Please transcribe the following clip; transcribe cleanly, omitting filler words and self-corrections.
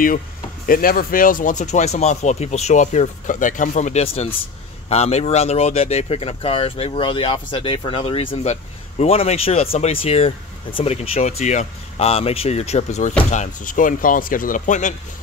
You. It never fails. Once or twice a month, we'll have people show up here that come from a distance. Maybe we're on the road that day picking up cars. Maybe we're out of the office that day for another reason, but we want to make sure that somebody's here and somebody can show it to you. Make sure your trip is worth your time. So just go ahead and call and schedule that appointment.